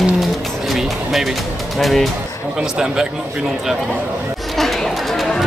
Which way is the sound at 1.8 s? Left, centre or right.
Centre.